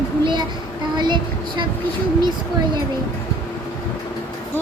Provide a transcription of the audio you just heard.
ভুলে তাহলে সব কিছু মিস করে যাবে।